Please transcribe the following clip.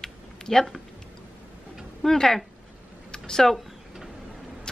Yep. Okay. So